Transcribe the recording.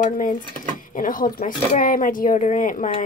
Ornaments, and it holds my spray, my deodorant, my